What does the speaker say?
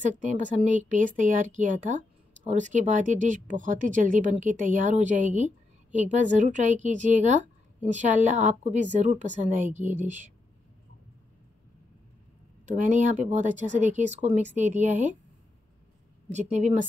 सकते हैं बस हमने एक पेस्ट तैयार किया था और उसके बाद ये डिश बहुत ही जल्दी बनके तैयार हो जाएगी। एक बार ज़रूर ट्राई कीजिएगा, इंशाअल्लाह आपको भी ज़रूर पसंद आएगी ये डिश। तो मैंने यहाँ पे बहुत अच्छा से देखिए इसको मिक्स दे दिया है। जितने भी।